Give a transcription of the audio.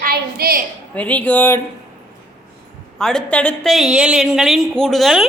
5. Very good. அடுத்தடுத்த இயல் எண்களின் கூடுதல்.